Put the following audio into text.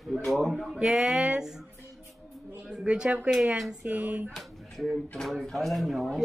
Diba? Yes. Good job, Kuya Yancy. Siyempre, kala nyo.